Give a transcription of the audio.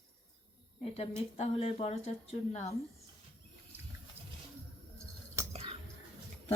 এটা মিফতাহুলের বড় চাচ্চুর নাম।